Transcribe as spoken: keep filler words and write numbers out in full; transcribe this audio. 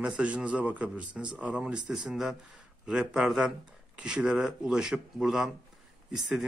Mesajınıza bakabilirsiniz. Arama listesinden, rehberden kişilere ulaşıp buradan istediğiniz